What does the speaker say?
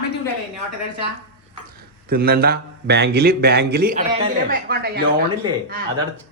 പറ്റൂലല്ലേ ഓട്ടോറിക്ഷ? തിന്നണ്ട, ബാങ്കില് അടക്കല്ലേ, ലോണില്ലേ, അതടച്ച്.